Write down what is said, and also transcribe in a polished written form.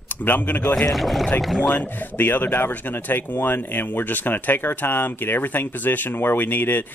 But I'm going to go ahead and I'm going to take one. The other diver's going to take one, and we're just going to take our time, get everything positioned where we need it.